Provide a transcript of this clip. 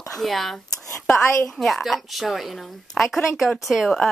Yeah. But I, yeah. Just don't show it, you know. I couldn't go to